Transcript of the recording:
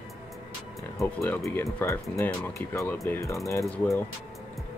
And hopefully I'll be getting fry from them. I'll keep y'all updated on that as well.